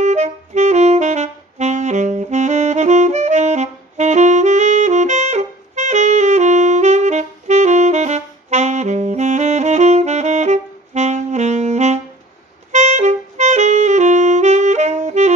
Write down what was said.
(no speech)